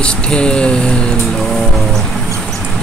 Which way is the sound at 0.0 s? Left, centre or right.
Centre.